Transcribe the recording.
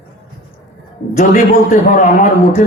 যদি বলতে পারো আমার মুঠের।